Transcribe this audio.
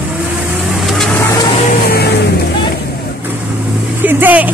Hindi.